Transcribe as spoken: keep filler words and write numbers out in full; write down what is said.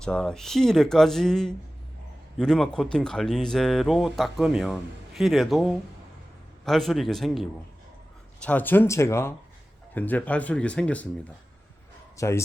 자, 휠에까지 유리막 코팅 관리제로 닦으면 휠에도 발수력이 생기고 차 전체가 현재 발수력이 생겼습니다. 자, 이